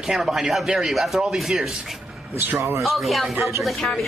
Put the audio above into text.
Camera behind you. How dare you? After all these years. This drama is really I'll pull the camera.